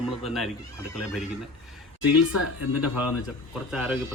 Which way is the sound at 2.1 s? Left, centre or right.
Left.